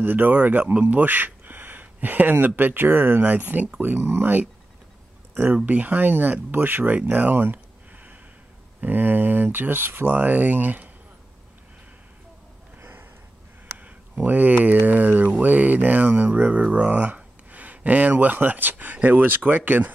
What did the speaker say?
The door, I got my bush in the picture, and I think we might, they're behind that bush right now, and just flying way, they're way down the river raw. And well, it was quick, and